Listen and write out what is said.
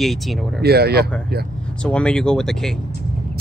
18 or whatever. Yeah. Okay. Yeah. So what made you go with the K?